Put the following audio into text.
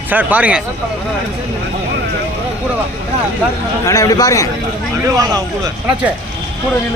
Sir பாருங்க. அண்ணா இப்படி பாருங்க.